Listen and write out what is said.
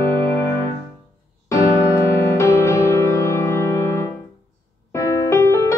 (no speech)